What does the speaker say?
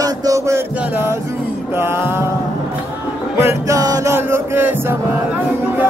Tanto muerte a la yuta, muerte a la loqueza madura.